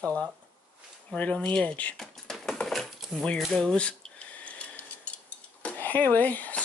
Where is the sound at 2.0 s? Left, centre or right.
Centre.